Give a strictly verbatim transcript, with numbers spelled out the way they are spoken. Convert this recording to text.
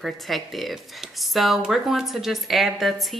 Protective. So we're going to just add the tea.